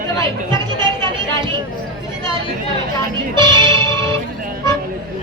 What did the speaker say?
बाई, सगळी तयारी झाली? झाली. तुझी तयारी? झाली.